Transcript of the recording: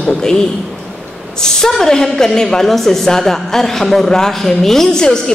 हो गई। सब रहम करने वालों से ज्यादा अरहमुर्राहिमीन से उसकी।